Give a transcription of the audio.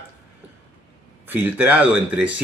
Filtrado entre